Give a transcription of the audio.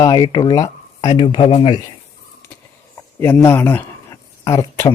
ആയിട്ടുള്ള അനുഭവങ്ങൾ എന്നാണ് അർത്ഥം.